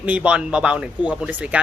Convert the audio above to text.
มีบอลเบาๆหนึ่งคู่ครับบุนเดสลีกา